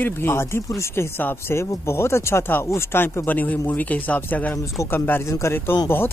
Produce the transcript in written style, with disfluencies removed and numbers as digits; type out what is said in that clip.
फिर भी आदिपुरुष के हिसाब से वो बहुत अच्छा था। उस टाइम पे बनी हुई मूवी के हिसाब से अगर हम इसको कंपैरिजन करें तो बहुत।